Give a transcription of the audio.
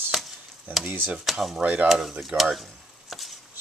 And these have come right out of the garden.